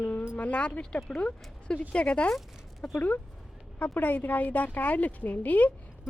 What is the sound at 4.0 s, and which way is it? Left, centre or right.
A woman's voice, left.